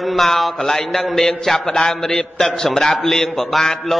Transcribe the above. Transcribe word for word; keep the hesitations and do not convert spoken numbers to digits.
មកកន្លែងហ្នឹង នាងចាប់ផ្ដើមរៀបទឹកសម្រាប់លាងព្រះបាទ។